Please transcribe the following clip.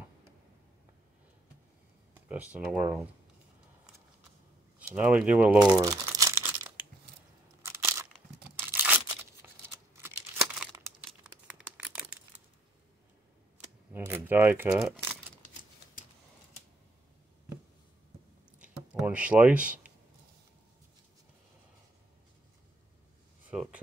Best in the world. So now we do a lure. There's a die cut. Orange slice. Philip.